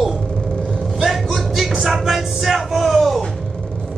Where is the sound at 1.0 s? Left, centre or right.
Centre.